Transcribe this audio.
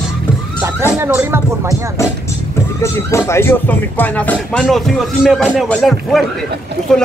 Tacaña no rima con mañana. ¿Y qué te importa? Ellos son mis panas. Mano, sí o sí me van a bailar fuerte. Yo solo